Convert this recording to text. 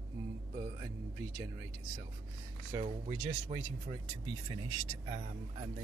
and regenerate itself. So we're just waiting for it to be finished, and then.